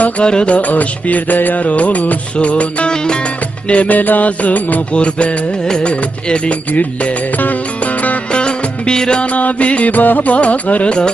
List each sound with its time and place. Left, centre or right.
0.3 s music: left
0.5 s music: left
2.9 s music: centre
3.7 s music: left
4.9 s music: left
5.8 s music: left
8.3 s music: left
9.2 s music: left